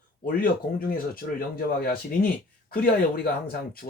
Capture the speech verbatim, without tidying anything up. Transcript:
올려 공중에서 주를 영접하게 하시리니 그리하여 우리가 항상 주.